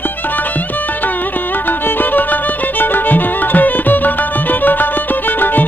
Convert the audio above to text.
(no speech)